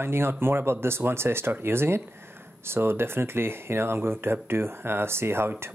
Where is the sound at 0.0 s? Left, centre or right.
Right.